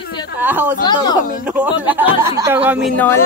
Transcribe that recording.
Ah, osito gominola. Osito gominola.